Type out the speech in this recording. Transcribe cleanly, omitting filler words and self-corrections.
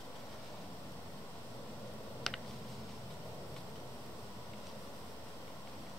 (no speech)